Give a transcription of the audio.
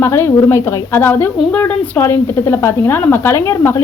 மகளிர் உரிமை தொகை, அதாவது உங்களுடன் ஸ்டாலின் திட்டத்தில் பார்த்தீங்கன்னா நம்ம கலைஞர் மகளிர்.